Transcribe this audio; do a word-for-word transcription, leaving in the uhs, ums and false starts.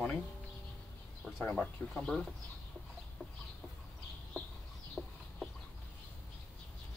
Twenty. We're talking about cucumber.